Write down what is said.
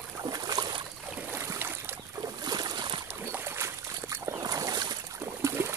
(no speech)